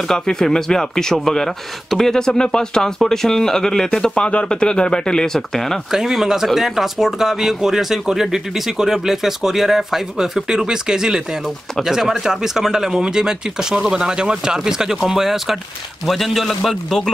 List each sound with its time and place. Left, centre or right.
0.1 s speech: centre
5.9 s a man's voice: centre